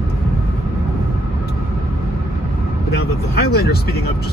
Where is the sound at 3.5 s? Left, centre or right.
Left.